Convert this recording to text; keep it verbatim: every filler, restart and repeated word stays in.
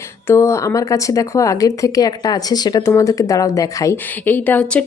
তো আমার কাছে দেখো আগের থেকে একটা আছে, সেটা তোমাদেরকে দাঁড়াও দেখাই। এইটা হচ্ছে।